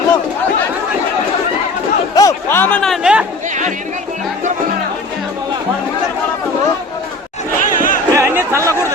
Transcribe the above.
అన్ని చల్లకూడదు.